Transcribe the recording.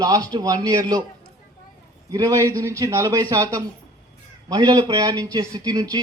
Last 1 ఇయర్లో 25 నుంచి 40% మహిళలు ప్రయాణించే స్థితి నుంచి.